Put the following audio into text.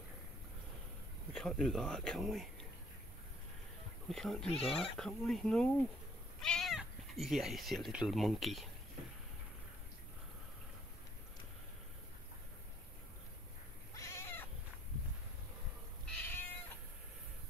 We can't do that, can we? We can't do that, can we? No. Yes, you little monkey.